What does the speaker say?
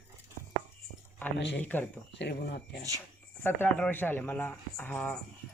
आम्ही ही करतो. श्रीभुवन हत्या. 17-18 वर्ष आले मला हा.